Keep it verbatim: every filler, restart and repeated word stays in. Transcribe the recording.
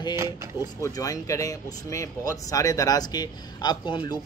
है तो उसको ज्वाइन करें। उसमें बहुत सारे दराज के आपको हम लूप।